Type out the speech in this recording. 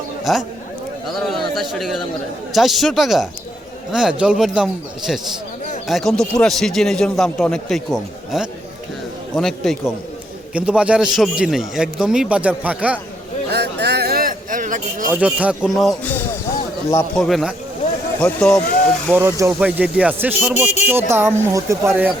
হ্যাঁ, 400 টাকা। হ্যাঁ, জলপাইয়ের দাম শেষ। এখন তো পুরা সিজন, এই জন্য দামটা অনেকটাই কম। হ্যাঁ, অনেকটাই কম। কিন্তু বাজারে সবজি নেই, একদমই বাজার ফাঁকা। অযথা কোনো লাভ হবে না। হয়তো বড় জলপাই যেটি আছে সর্বোচ্চ দাম হতে পারে।